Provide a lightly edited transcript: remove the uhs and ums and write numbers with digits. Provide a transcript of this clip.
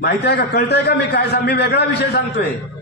माहिती आहे का? कळतंय का मी काय सांग? मी वेगळा विषय सांगतोय.